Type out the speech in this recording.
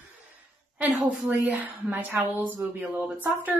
And hopefully my towels will be a little bit softer.